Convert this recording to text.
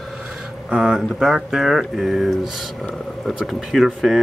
In the back there is, that's a computer fan.